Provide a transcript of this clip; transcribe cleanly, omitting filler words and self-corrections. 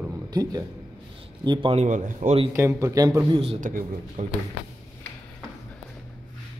ठीक है। ये पानी वाला है और ये कैंपर भी यूज होता है कभी कभी।